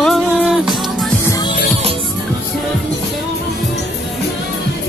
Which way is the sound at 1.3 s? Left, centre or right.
Centre.